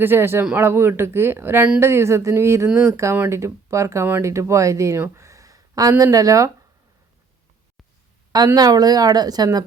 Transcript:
ശേഷം അവളെ വീട്ടിലേക്ക് 2 ദിവസത്തിന് വിരുന്ന് നിൽക്കാൻ വേണ്ടിയിട്ട് പാർക്കാൻ വേണ്ടിയിട്ട് പോയതേനു. അന്നുണ്ടല്ലോ, അന്ന് അവൾ അവിടെ ചെന്നപ്പോൾ.